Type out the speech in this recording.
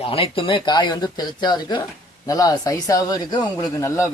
அனைத்துமே காய் வந்து பெருசாக இருக்கு, நல்லா சைஸாகவும் இருக்கு, உங்களுக்கு நல்லா.